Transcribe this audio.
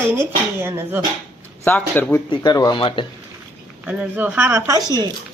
નથી અને જો સાક્ષર બુદ્ધિ કરવા માટે. અને જો સારા થશે.